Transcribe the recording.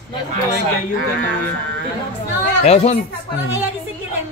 No, es de yuca también. Esos son. Ella dice que le